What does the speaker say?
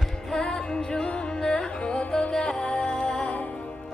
単純なことが。